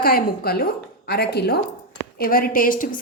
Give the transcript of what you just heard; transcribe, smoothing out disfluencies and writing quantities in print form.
ముక్కలు అరకిలో, ఎవరి టేస్ట్కి.